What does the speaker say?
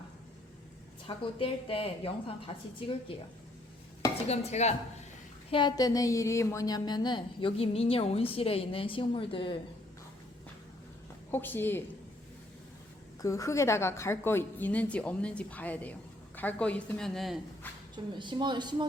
자구 뗄 때 영상 다시 찍을게요. 지금 제가 해야 되는 일이 뭐냐면은 여기 미니 온실에 있는 식물들 혹시 그 흙에다가 갈 거 있는지 없는지 봐야 돼요. 갈 거 있으면은 좀 심어.